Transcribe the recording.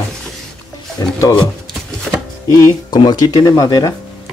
En todo. Y como aquí tiene madera,